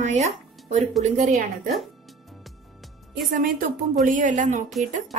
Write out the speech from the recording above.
ഒരു പുളിങ്കറിയാണിത്. ഈ സമയത്ത് ഉപ്പും പുളിയും എല്ലാം നോക്കിയിട്ട്